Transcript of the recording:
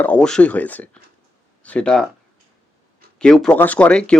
অবশ্যই হয়েছে, সেটা কেউ প্রকাশ করে, কেউ।